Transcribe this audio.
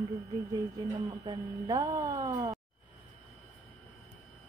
Gabi, JJ na maganda.